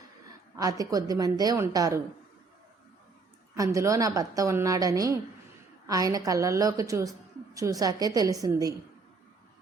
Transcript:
అతి కొద్దిమందే ఉంటారు. అందులో నా భర్త ఉన్నాడని ఆయన కళ్ళల్లోకి చూశాకే తెలిసింది.